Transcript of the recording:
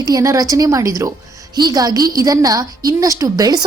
ರಚನೆ ಮಾಡಿದ್ರು. ಹೀಗಾಗಿ ಇದನ್ನ ಇನ್ನಷ್ಟು ಬೆಳೆಸೋ.